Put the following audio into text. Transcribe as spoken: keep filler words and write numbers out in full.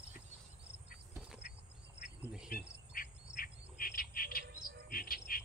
देखिए।